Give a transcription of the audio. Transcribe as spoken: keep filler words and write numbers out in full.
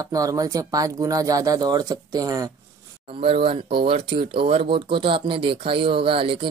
आप नॉर्मल से पाँच गुना ज़्यादा दौड़ सकते हैं। Number one, overseat. Overboard को तो आपने देखा ही होगा, लेकिन।